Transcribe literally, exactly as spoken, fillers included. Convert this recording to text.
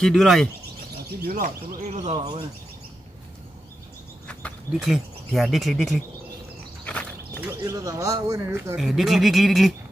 ที่ดูเลย ที่ดูหรอตัวเองเราจะเอาไว้ ดิคลีเดี๋ยวดิคลีดิคลี เอเราจะว่าเว้ย ดิคลีดิคลีดิคลี。